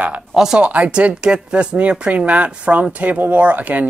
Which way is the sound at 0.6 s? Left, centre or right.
Right.